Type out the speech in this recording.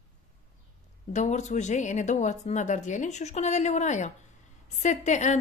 دورت وجهي، يعني دورت النظر ديالي نشوف شكون هذا اللي ورايا. C'était un.